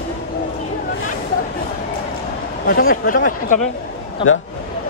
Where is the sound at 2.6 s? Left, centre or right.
Left.